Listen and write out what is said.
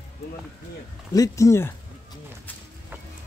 Dona Litinha. Litinha. Litinha.